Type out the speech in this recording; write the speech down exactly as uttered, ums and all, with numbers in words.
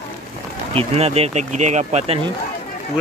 कितना देर तक गिरेगा पता नहीं।